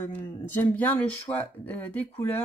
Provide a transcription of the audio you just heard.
J'aime bien le choix des couleurs.